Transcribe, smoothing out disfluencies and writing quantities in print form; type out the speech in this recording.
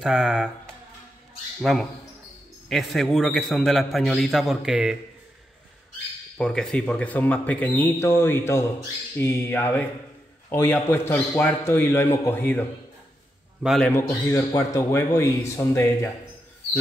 Vamos, es seguro que son de la españolita porque sí, porque son más pequeñitos y todo. Y a ver, hoy ha puesto el cuarto y lo hemos cogido. Vale, hemos cogido el cuarto huevo y son de ella.